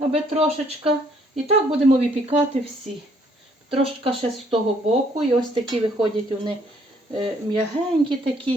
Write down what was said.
Аби трошечка. І так будемо випікати всі. Трошечка ще з того боку, і ось такі виходять вони м'ягенькі такі.